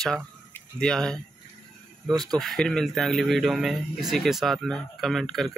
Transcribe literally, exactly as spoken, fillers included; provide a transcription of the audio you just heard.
अच्छा दिया है। दोस्तों फिर मिलते हैं अगली वीडियो में, इसी के साथ में कमेंट करके।